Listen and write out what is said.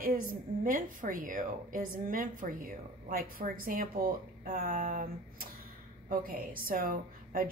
Is meant for you is meant for you. Like, for example, okay, so a